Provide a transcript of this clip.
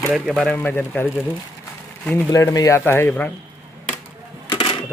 Blade के बारे में मैं जानकारी दे दूँ, 3 ब्लेड में ये आता है ये ब्रांड।